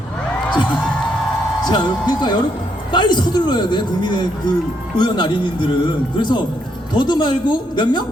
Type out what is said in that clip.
자, 그러니까 여러분 빨리 서둘러야 돼. 국민의 그 의원 아린인들은. 그래서 더도 말고 몇 명?